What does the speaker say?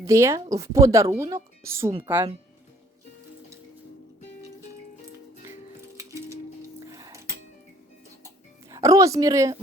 Йде в подарунок сумка. Розміри.